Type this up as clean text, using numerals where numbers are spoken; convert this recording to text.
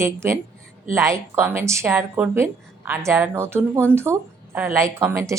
দেখবেন, like comment share করবেন। আর যারা নতুন বন্ধু তারা লাইক কমেন্টের।